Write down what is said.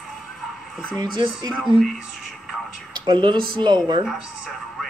So you just eating a little slower.